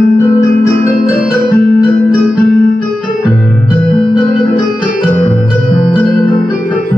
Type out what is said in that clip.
(no speech)